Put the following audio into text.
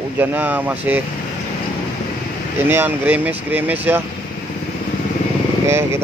Hujannya masih inian gerimis-gerimis ya. Oke, kita.